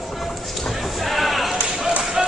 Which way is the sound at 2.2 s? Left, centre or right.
Centre.